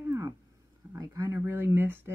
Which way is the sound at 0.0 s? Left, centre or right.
Centre.